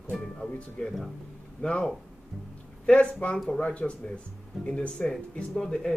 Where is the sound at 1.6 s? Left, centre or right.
Left.